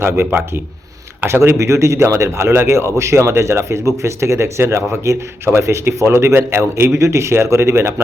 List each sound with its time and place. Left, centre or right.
0.0 s speech: right